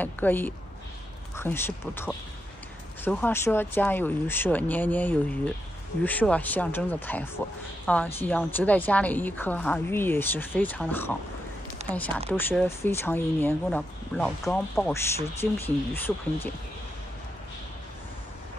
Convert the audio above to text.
各异，很是不错。俗话说：“家有榆树，年年有余。”榆树啊，象征着财富啊，养殖在家里一棵啊，寓意是非常的好。看一下，都是非常有年功的老庄宝石精品榆树盆景。